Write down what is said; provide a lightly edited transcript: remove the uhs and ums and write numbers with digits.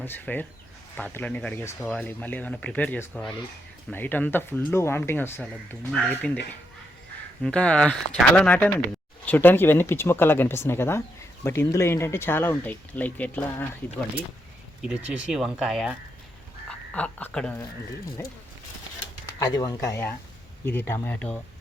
Fire పాత్రలన్నీ కడిగేసుకోవాలి, మళ్ళీ ఏదైనా prepare చేసుకోవాలి. నైట్ అంతా ఫుల్ వామిటింగ్ వస్తుంది, దుమ్ము లేపింది. ఇంకా చాలా నాటానండి. చూడటానికి ఇవన్నీ పిచ్చి మొక్కల్లా కనిపిస్తున్నాయి కదా, బట్ ఇందులో ఏంటంటే చాలా ఉంటాయి. లైక్ ఎట్లా, ఇదిగోండి, ఇది వచ్చేసి వంకాయ, అక్కడ ఉంది, అది వంకాయ, ఇది టమాటో.